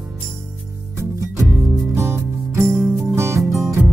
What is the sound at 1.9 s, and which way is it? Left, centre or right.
Music, right.